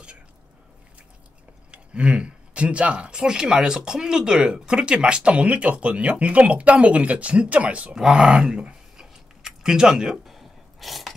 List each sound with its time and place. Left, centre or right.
1.7 s speech: right
7.9 s a sound: centre
10.2 s sneeze: centre